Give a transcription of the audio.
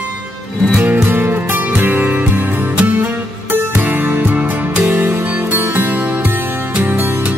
(no speech)